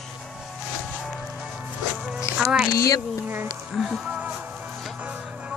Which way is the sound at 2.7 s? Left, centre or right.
Left.